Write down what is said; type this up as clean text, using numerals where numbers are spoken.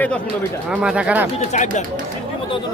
10-15 metre. আমার মাথা খারাপ। চার দাঁত।